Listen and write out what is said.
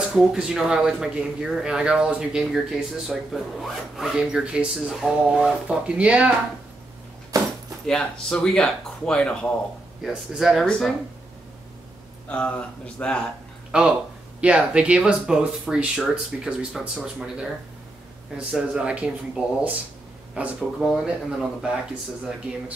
That's cool because you know how I like my Game Gear, and I got all those new Game Gear cases, so I can put my Game Gear cases all fucking yeah. Yeah, so we got quite a haul. Yes, is that everything? So, there's that. Oh, yeah, they gave us both free shirts because we spent so much money there. And it says I came from Balls. It has a Pokeball in it, and then on the back it says Game.